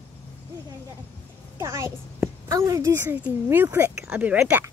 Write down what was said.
Guys, I'm gonna do something real quick. I'll be right back.